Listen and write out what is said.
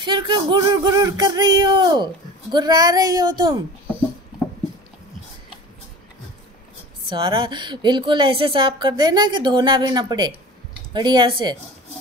फिर क्यों गुरुर गुरुर कर रही हो, गुर्रा रही हो तुम? सारा बिल्कुल ऐसे साफ कर देना कि धोना भी ना पड़े, बढ़िया से।